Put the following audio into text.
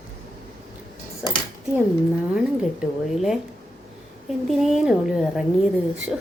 സത്യം നാണം കെട്ടുപോയില്ലേ? എന്തിനേനോലും ഇറങ്ങിയത്?